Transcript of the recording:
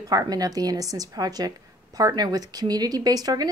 Department of the Innocence Project partner with community-based organizations.